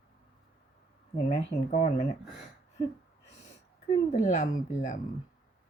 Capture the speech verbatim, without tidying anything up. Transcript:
เห็นไหมเห็นก้อนไหมเนี่ย ขึ้นเป็นลำเป็นลำ